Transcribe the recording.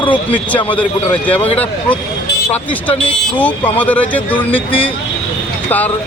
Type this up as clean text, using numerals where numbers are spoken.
রূপ নিচ্ছে আমাদের গোটা রাজ্যে এবং এটা প্রাতিষ্ঠানিক রূপ আমাদের রাজ্যে দুর্নীতি তার।